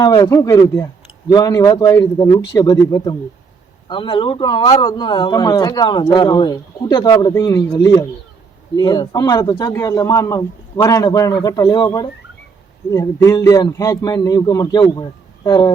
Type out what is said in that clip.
હવે શું કર્યું ત્યાં? જો આની વાતો આવી રીતે તો લૂંટશે બધી પતંગો. અમે લૂંટવાનો વારો જ ન હોય, અમારે ચગાવવાનો જ વારો હોય. ખૂટે તો આપણે ત્યાં નહીં લઈ આવીએ. લઈ આવશું. અમારે તો ચગે એટલે માન માન વરાણે વરાણે કટ્ટા લેવા પડે, એટલે ઢીલ દે અને ખેંચ મારીને એવું અમારે કેવું પડે તારે.